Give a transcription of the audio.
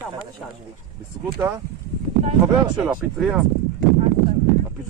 בזכות החבר שלה, פטריה.